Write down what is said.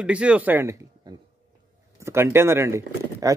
Disease వస్తాయండి. Container అండి.